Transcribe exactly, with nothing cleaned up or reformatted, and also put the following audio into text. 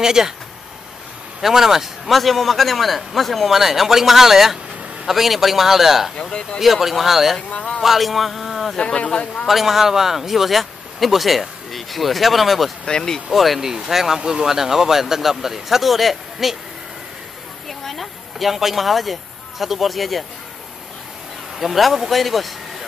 Ini aja. Yang mana, Mas? Mas yang mau makan yang mana? Mas yang mau mana? Yang paling mahal ya? Apa yang ini paling mahal dah? Ya udah itu aja. Iya, paling mahal ya. Paling mahal. Paling mahal siapa dulu? Paling mahal. Paling mahal, Bang. Iya, Bos ya. Ini bosnya ya? Iya. Siapa namanya, Bos? Randy. Oh, Randy. Sayang lampu belum ada, nggak apa-apa, ntar gelap ntar ya. Satu, Dek. Nih. Yang mana? Yang paling mahal aja. Satu porsi aja. Jam berapa bukanya nih, Bos?